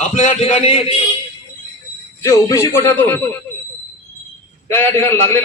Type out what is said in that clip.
आपल्या या ठिकाणी जे ओबीसी कोट्यातून त्या या ठिकाणी लागलेल्या.